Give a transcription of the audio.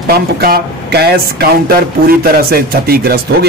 Pump का cash counter पूरी तरह से क्षतिग्रस्त हो गया।